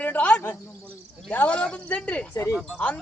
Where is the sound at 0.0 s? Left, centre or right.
Left.